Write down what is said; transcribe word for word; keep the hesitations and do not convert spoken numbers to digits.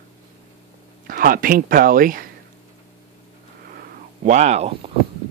Hot Pink Pally. Wow.